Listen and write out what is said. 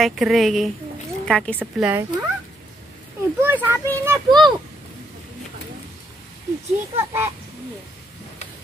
Tiger iki kaki sebelah. Hah? Ibu, sapi ini, Bu. Biji kok, Tek.